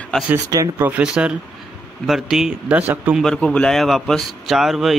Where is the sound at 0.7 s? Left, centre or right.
Right.